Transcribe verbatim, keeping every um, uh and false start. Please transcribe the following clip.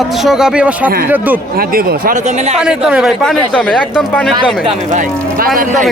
বাচ্চা গাভী এবার সাত লিটার দুধ। হ্যাঁ, দেবো সরজমিনে। পানির দামে ভাই, পানির দামে, একদম পানির দামে। দামে ভাই। পানির দামে।